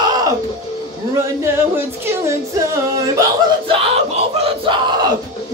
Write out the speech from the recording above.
Right now it's killing time. Over the top! Over the top!